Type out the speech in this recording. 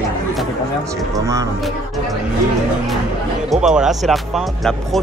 Ça fait combien? C'est pas mal. Bon bah voilà, c'est la fin. La prochaine.